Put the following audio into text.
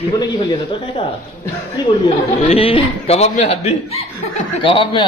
কি ফেলি আছে? তই খাই থাক। কি কৰিবি আৰু? এই কাবাব মে হাড্ডি, কাবাব মে।